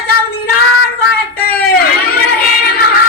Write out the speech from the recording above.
രാജാവ് നീണാൾ വാഴട്ടെ.